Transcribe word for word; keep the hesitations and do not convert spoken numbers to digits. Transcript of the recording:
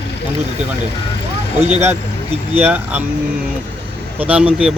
মন্টু দ্বিতীয় খণ্ডে ওই জায়গা দিক দিয়া প্রধানমন্ত্রী।